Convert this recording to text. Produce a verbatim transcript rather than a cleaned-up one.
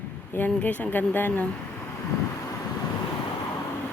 Ayan guys, ang ganda, no?